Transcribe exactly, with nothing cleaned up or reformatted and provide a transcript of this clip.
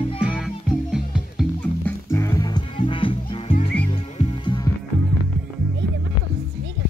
Ey, der macht doch das mega.